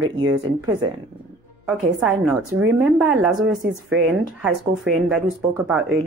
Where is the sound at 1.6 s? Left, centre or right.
Centre.